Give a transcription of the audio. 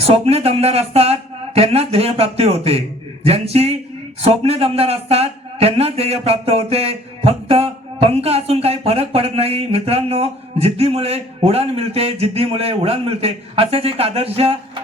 स्वप्ने दमदार असतात त्यांना ध्येय प्राप्ती होते. ज्यांची स्वप्ने दमदार असतात त्यांना ध्येय प्राप्त होते. फक्त पंख असून काही फरक पडत नाही मित्रांनो, जिद्दीमुळे उडान मिळते, जिद्दीमुळे उडान मिळते. असेच एक आदर्श.